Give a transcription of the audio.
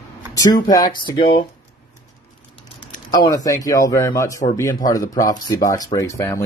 Two packs to go. I want to thank you all very much for being part of the Prophecy Box Breaks family.